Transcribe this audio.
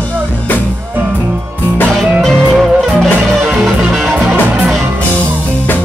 (no speech)